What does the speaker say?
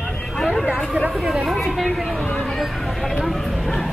अरे डाल के रख देगा ना उसी टाइम पे।